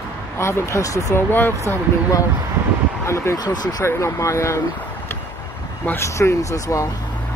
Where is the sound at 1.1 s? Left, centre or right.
Left.